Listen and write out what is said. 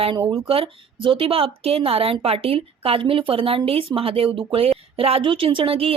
ओऊळकर, ज्योतिबा आपके, नारायण पाटील, काजमिल फर्नांडिस, महादेव दुकळे, राजू चिंचणगी.